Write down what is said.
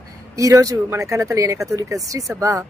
ఈరోజు మన కన్నతల్లి అనే కథోలిక శ్రీ సభ.